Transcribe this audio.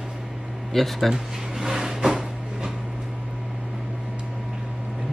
Yes kan?